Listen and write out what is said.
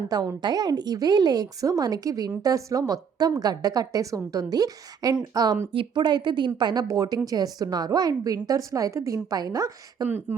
అంతా ఉంటాయి. అండ్ ఇవే లేక్స్ మనకి వింటర్స్లో మొత్తం గడ్డ కట్టేసి ఉంటుంది. అండ్ ఇప్పుడైతే దీనిపైన బోటింగ్ చేస్తున్నారు. అండ్ వింటర్స్లో అయితే దీనిపైన.